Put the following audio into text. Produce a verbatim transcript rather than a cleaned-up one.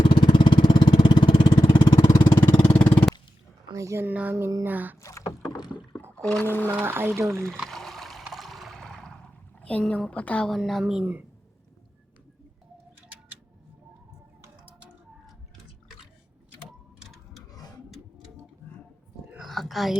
Ngayon namin na kukunin mga idol. Yan yung patawan namin. Mga.